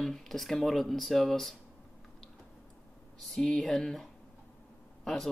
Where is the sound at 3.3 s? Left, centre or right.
Centre.